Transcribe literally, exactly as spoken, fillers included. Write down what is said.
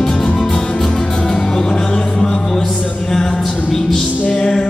But when I lift my voice up now to reach there.